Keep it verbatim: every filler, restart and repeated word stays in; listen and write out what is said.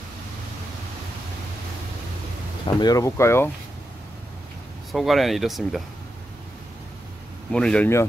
자, 한번 열어볼까요? 속안에는 이렇습니다. 문을 열면.